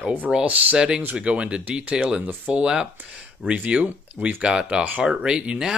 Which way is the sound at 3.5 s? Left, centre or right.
Right.